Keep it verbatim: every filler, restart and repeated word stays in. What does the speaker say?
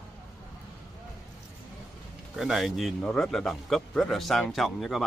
Cái này nhìn nó rất là đẳng cấp, rất là sang trọng nha các bạn.